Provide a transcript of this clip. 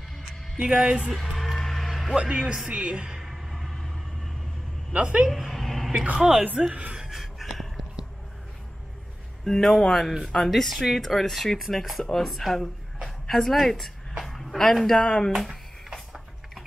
You guys, what do you see? Nothing? Because no one on this street or the streets next to us has light. And